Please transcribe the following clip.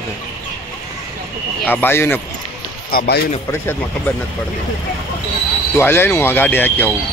આ બાયુને પ્રસાદમાં ખબર નથી પડતી. તું હાલે ને, હું આ ગાડી હાકી આવું.